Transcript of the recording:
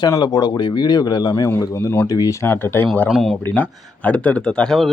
சேனலில் போடக்கூடிய வீடியோக்கள் எல்லாமே உங்களுக்கு வந்து notification at a time வரணும் அப்படின்னா அடுத்தடுத்த தகவல்கள்.